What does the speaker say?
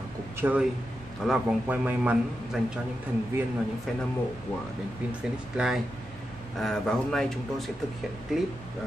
Cuộc chơi đó là vòng quay may mắn dành cho những thành viên và những fan hâm mộ của đèn pin Fenix Light. Và hôm nay chúng tôi sẽ thực hiện clip.